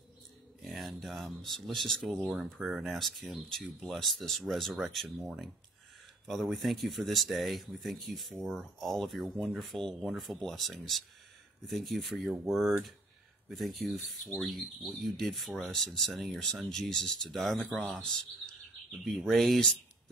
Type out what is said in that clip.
And so let's just go, Lord, in prayer and ask Him to bless this resurrection morning. Father, we thank you for this day. We thank you for all of your wonderful, wonderful blessings. We thank you for your word. We thank you for what you did for us in sending your Son Jesus to die on the cross, to be raised.